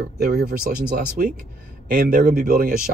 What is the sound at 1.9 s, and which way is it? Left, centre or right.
Speech, right.